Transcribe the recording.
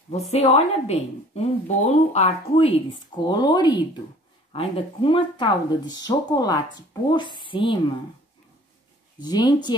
Você olha bem, um bolo arco-íris colorido, ainda com uma calda de chocolate por cima. Gente,